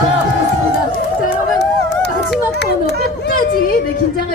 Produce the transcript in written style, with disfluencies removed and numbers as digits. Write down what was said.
좋습니다. 자, 여러분 마지막 번호 끝까지 네, 긴장.